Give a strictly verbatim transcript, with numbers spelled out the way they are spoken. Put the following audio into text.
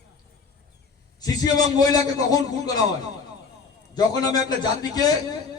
শিশু এবং মহিলাকে কখন খুন করা হয়? যখন আমি একটা জাতিকে।